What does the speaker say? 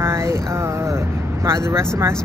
The rest of my